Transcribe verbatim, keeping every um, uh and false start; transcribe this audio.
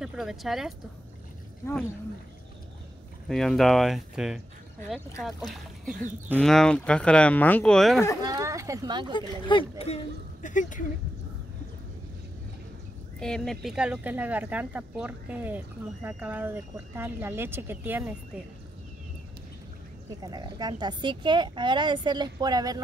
Aprovechar esto. No, no, no. Ahí andaba este. A ver qué estaba comiendo. Una cáscara de mango era. Ah, el mango que le dio. Eh, me pica lo que es la garganta porque como se ha acabado de cortar la leche que tiene, este, pica la garganta. Así que agradecerles por habernos